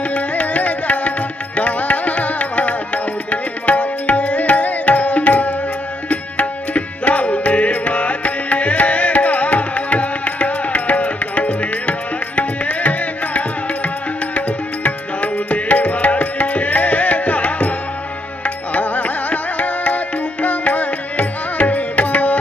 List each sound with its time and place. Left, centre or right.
0.1 s music: left